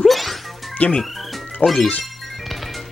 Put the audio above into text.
Gimme. Oh, geez.